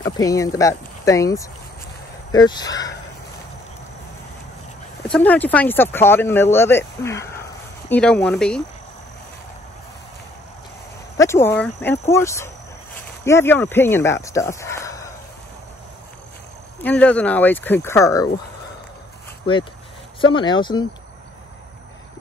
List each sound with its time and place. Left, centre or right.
0.0 s speech: centre
5.0 s speech: centre
11.1 s speech: centre
16.8 s speech: centre
20.2 s speech: centre